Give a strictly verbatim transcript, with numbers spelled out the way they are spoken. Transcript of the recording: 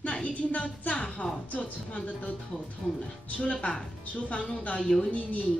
那一听到炸哈，做厨房的都头痛了。除了把厨房弄到油腻腻。